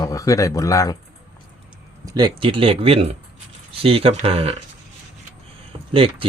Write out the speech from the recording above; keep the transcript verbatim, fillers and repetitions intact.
ก็คือได้บนล่าง เลขติดเลขวิ่น สี่กับห้า เลขติด